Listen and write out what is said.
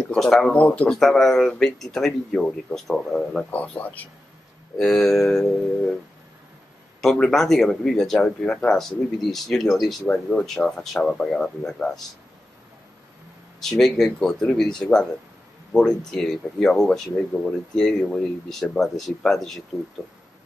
Costava 23 milioni, costò la cosa. Problematica perché lui viaggiava in prima classe, lui mi disse, io glielo dissi, guardi, noi non ce la facciamo a pagare la prima classe, ci venga incontro. Lui mi disse, guarda, volentieri, perché io a Roma ci vengo volentieri, voi mi sembrate simpatici e tutto.